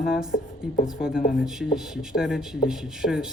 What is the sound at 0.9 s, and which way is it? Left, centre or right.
Speech, centre.